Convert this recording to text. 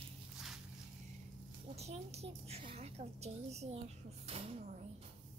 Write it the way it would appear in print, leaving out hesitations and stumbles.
I can't keep track of Daisy and her family.